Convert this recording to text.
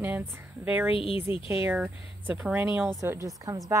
Very easy care. It's a perennial, so it just comes back.